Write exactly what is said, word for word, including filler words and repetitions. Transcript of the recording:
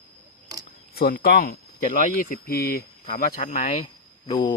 ส่วนกล้อง เจ็ดร้อยยี่สิบ พี ถามว่าชัดไหม ดู